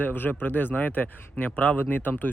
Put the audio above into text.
Вже прийде, знаєте, праведний там той.